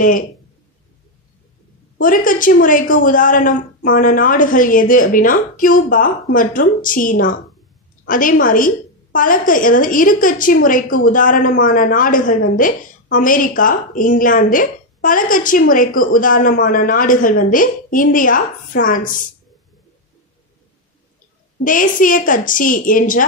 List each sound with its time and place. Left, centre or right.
2.0 s a woman's voice: left
21.6 s a woman's voice: left